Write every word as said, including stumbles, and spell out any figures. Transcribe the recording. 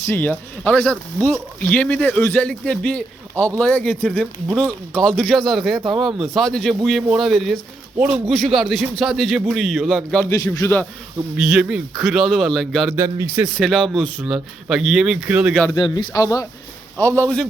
Ya. Arkadaşlar, bu yemi de özellikle bir ablaya getirdim. Bunu kaldıracağız arkaya, tamam mı? Sadece bu yemi ona vereceğiz. Onun kuşu kardeşim sadece bunu yiyor. Lan kardeşim, şu da yemin kralı var lan. Garden Mix'e selam olsun lan. Bak, yemin kralı Garden Mix ama ablamızın.